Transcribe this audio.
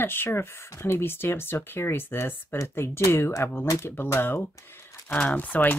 Not sure if Honeybee Stamps still carries this, but if they do, I will link it below. So I